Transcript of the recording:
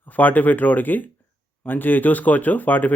40 feet రోడ్కి మంచి చూసుకోవచ్చు. 40 ఫీట్.